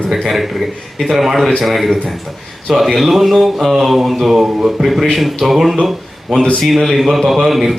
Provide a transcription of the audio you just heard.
ಕ್ಯಾರೆಕ್ಟರ್ಗೆ ಈ ಥರ ಮಾಡಿದ್ರೆ ಚೆನ್ನಾಗಿರುತ್ತೆ ಅಂತ. ಸೊ ಅದೆಲ್ಲವನ್ನೂ ಒಂದು ಪ್ರಿಪ್ರೇಷನ್ ತಗೊಂಡು ಒಂದು ಸೀನಲ್ಲಿ ಇನ್ವಾಲ್ವ್ ಪಾಪ.